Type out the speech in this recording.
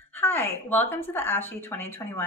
Hi, welcome to the ASHI 2021